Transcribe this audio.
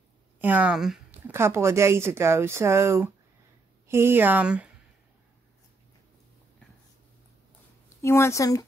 A couple of days ago. So he, you want some